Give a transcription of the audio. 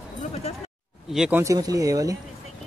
ये कौन सी मछली है ये वाली?